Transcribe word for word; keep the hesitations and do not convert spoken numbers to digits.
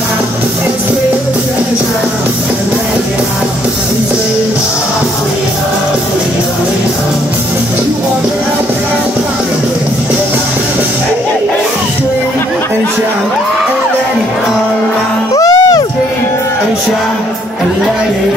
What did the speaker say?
And scream and shout and let it all out. And scream and shout and let it all out. Scream and shout and let it.